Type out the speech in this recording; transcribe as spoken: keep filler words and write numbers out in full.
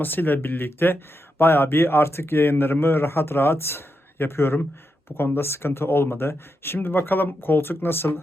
Birlikte bayağı bir artık yayınlarımı rahat rahat yapıyorum. Bu konuda sıkıntı olmadı. Şimdi bakalım koltuk nasıl?